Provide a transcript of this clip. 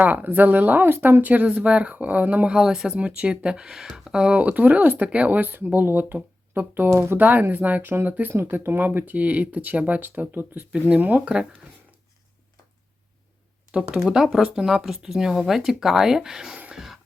Залила ось там через верх, намагалася змочити. Утворилось таке ось болото. Тобто вода, я не знаю, якщо натиснути, то, мабуть, і тече. Бачите, тут ось під ним мокре. Тобто вода просто-напросто з нього витікає.